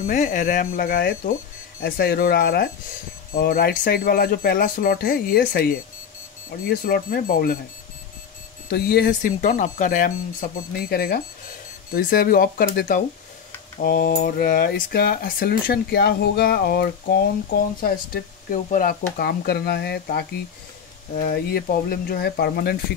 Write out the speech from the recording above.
में रैम लगाए तो ऐसा एरर आ रहा है। और राइट साइड वाला जो पहला स्लॉट है ये सही है और ये स्लॉट में प्रॉब्लम है। तो ये है सिम्टॉन, आपका रैम सपोर्ट नहीं करेगा, तो इसे अभी ऑफ कर देता हूँ। और इसका सोल्यूशन क्या होगा और कौन कौन सा स्टेप के ऊपर आपको काम करना है ताकि ये प्रॉब्लम जो है परमानेंट फिक्स।